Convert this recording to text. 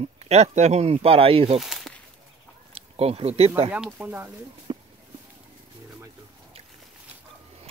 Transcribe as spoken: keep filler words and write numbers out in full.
Este es un paraíso con frutita. Mira, maestro.